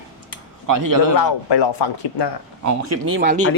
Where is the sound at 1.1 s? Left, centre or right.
Left.